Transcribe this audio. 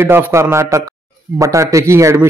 Of Karnataka but are taking admission.